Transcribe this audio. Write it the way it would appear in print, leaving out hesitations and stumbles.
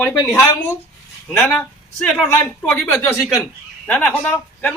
પાણી પર નિહાળ હું. ના ના, શું એટલો લાઈન ટોકી બધો શીકન. ના ના, ખોદારો.